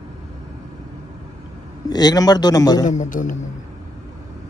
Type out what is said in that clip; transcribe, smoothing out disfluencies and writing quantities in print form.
एक नंबर, दो नंबर। दो नंबर, दो नंबर।